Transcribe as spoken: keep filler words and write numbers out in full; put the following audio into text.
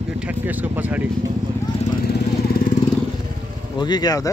यो ठ्याक्कै यसको पछाडि हो कि क्या हो?